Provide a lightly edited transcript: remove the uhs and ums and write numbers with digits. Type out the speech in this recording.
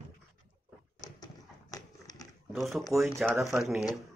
दोस्तों कोई ज़्यादा फ़र्क नहीं है।